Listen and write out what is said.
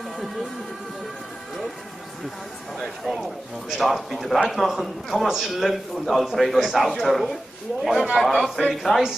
Am Start bitte bereit machen, Thomas Schlemp und Alfredo Sauter, euer Fahrer Freddy Kreis.